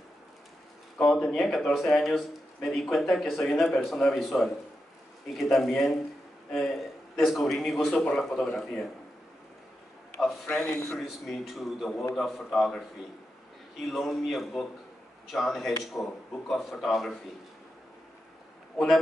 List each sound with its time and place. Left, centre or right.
0.9 s speech: centre
10.2 s speech: centre
10.7 s speech: left
11.0 s speech: centre
13.8 s a man's voice: centre